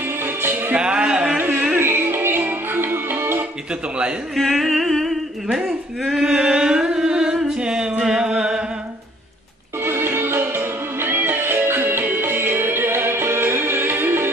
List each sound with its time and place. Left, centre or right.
0.2 s music: right
0.7 s a sound: centre
1.8 s music: right
4.4 s music: centre
6.0 s a sound: centre
8.0 s chant: centre
9.8 s music: right